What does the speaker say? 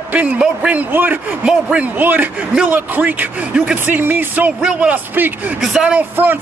In Marinwood, Miller Creek. You can see me so real when I speak, cause I don't front.